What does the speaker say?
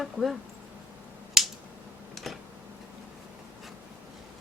고요.